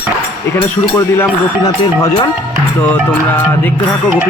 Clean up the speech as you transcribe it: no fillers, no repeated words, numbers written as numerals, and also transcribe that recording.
এখানে শুরু করে দিলাম গোপীনাথের ভজন। তো তোমরা দেখতে থাকো। গোপী।